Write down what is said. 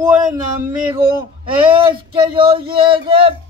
Buen amigo, es que yo llegué.